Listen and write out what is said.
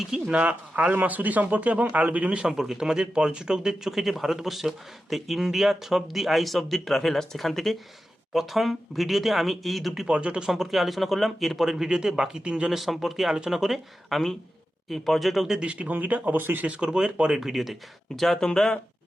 কি না আল মাসুদি সম্পর্কে এবং আল বিরুনি সম্পর্কে। তোমাদের পর্যটকদের চোখে যে ভারতবর্ষ, তো India through the eyes of the traveller, সেখান থেকে প্রথম ভিডিওতে আমি এই দুটি পর্যটক সম্পর্কে আলোচনা করলাম। এরপরের ভিডিওতে বাকি তিনজনের সম্পর্কে আলোচনা করে আমি এই পর্যটকদের দৃষ্টিভঙ্গিটা অবশ্যই শেষ করবো এর পরের ভিডিওতে, যা তোমরা।